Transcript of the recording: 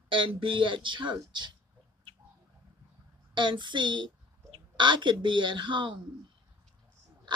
and be at church. And see, I could be at home.